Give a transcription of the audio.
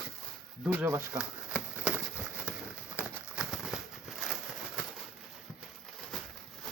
Дуже важка.